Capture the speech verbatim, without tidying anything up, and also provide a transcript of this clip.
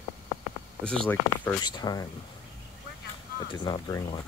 This is like the first time I did not bring one.